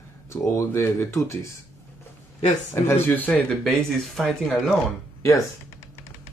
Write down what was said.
To all the tuttis. Yes. And as you say, the bass is fighting alone. Yes.